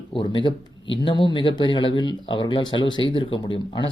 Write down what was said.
ஒரு இன்னமும் மிகப்பெரிய அளவில் அவர்களால் செலவு செய்திருக்க முடியும். ஆனால்